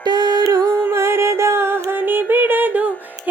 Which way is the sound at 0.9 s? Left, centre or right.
Right.